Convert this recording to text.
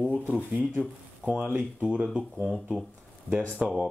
Outro vídeo com a leitura do conto desta obra.